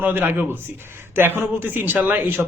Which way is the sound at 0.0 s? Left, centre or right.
Right.